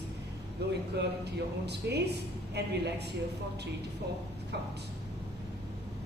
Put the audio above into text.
Go into your own space and relax here for 3 to 4 counts.